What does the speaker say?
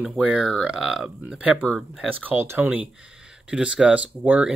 Where Pepper has called Tony to discuss where